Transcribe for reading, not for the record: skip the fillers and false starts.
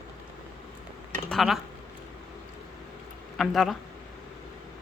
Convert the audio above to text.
달아? 안 달아?